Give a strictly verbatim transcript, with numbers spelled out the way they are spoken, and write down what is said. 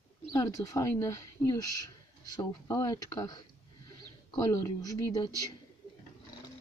Bardzo fajne, już są w pałeczkach. Kolor już widać.